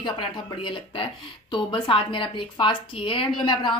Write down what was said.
का पराठा बढ़िया लगता है। तो बस आज मेरा ब्रेकफास्ट ये है। तो मैं।